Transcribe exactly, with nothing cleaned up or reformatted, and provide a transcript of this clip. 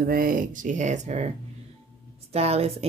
Bag. She has her stylist.